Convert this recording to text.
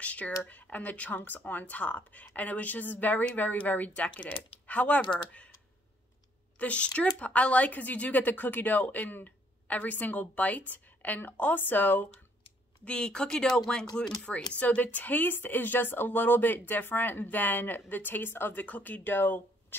Texture and the chunks on top. And it was just very, very, very decadent. However, the strip I like because you do get the cookie dough in every single bite. And also, the cookie dough went gluten-free. So the taste is just a little bit different than the taste of the cookie dough.